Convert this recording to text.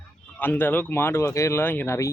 அந்த அளவுக்கு மாடு வகையெல்லாம் இங்கே நிறைய.